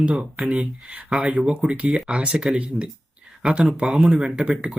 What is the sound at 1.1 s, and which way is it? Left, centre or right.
Speech, centre.